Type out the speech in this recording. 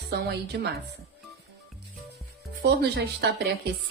Aí de massa. O forno já está pré-aquecido.